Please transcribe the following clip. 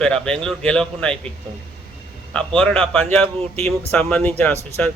ఆ బెంగళూరు గెలవకుండా అయిపోతుంది. ఆ పోరడు ఆ పంజాబ్ టీముకు సంబంధించిన సుశాంత్.